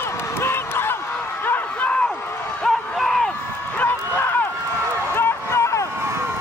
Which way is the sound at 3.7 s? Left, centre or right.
Left.